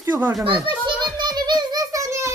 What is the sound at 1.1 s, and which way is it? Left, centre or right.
Music, right.